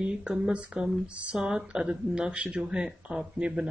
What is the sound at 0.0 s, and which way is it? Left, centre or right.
Speech, right.